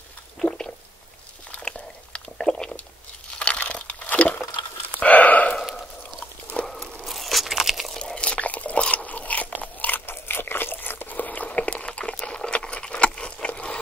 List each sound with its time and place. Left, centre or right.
0.4 s stomach rumble: centre
1.6 s chewing: centre
3.3 s crumpling: left
5.0 s a sound: left
5.6 s a sound: centre
7.0 s crunch: centre
8.0 s biting: left
10.0 s a sound: left
12.3 s boiling: centre
12.5 s keys jangling: left